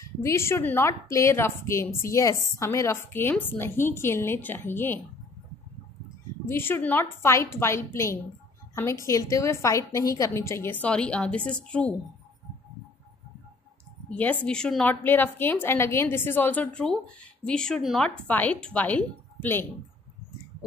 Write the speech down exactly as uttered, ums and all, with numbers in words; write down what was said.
We should not play rough games. Yes, हमें rough games नहीं खेलने चाहिए। We should not fight while playing. हमें खेलते हुए fight नहीं करनी चाहिए। Sorry, this is true. Yes, we should not play rough games, and again this is also true. We should not fight while playing.